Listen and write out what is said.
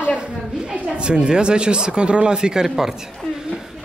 Sunt vezi, aici se controla fiecare parte.